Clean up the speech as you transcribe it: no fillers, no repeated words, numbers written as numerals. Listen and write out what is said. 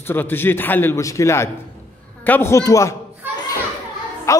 استراتيجية حل المشكلات كم خطوة؟